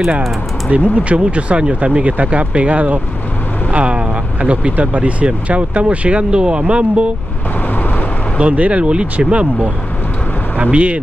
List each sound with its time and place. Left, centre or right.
0.7 s speech: right
4.7 s speech: right
8.4 s speech: right
10.7 s speech: right